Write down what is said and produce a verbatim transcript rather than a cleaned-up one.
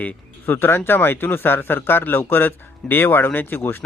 सूत्रांच्या माहितीनुसार सरकार लवकरच डी ए वाढवण्याची घोषणा.